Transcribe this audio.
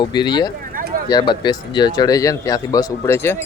ઊભી રહીએ, ત્યારબાદ પેસેન્જર ચડે છે ને ત્યાંથી બસ ઉપડે છે.